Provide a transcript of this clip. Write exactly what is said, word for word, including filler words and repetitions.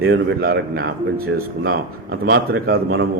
దేవుని బిడ్డలారా, జ్ఞాపకం చేసుకుందాం. అంత మాత్రమే కాదు, మనము.